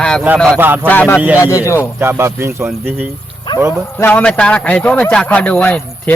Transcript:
ના બાપા, 8 વાગે નહીં ચા બા પીવા આવીએ. દેજો. ચા બા પીને શાંતિથી, બરોબર. એટલે અમે તારા કહે તો અમે ચા ખાડે હોય.